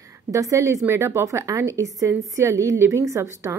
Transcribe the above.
The cell is made up of an essentially living substance.